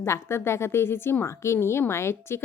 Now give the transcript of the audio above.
Doctor দেখাতে এসেছি মাকে নিয়ে। মায়ের চেক।